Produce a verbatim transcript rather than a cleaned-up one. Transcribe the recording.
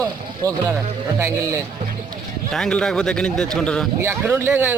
తోలుతున్నారు, రెండు ట్యాంకులు లేదు. ట్యాంకులు రాకపోతే ఎక్కడి నుంచి తెచ్చుకుంటారు? ఎక్కడ ఉండలే.